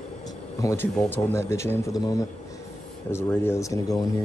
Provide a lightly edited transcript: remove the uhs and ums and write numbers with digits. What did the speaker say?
Only two bolts holding that bitch in for the moment. There's the radio that's going to go in here.